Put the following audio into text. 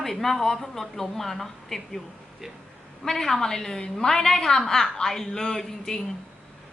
บิดมากเพราะว่าเพิ่งรถล้มมาเนาะเจ็บอยู่ เจ็บ ไม่ได้ทำอะไรเลย ไม่ได้ทำอะไรเลยจริง ๆ